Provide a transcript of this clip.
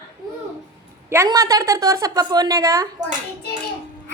ಹೆಂಗ್ ಮಾತಾಡ್ತಾರೆ ತೋರ್ಸಪ್ಪ ಫೋನ್ಯಾಗ.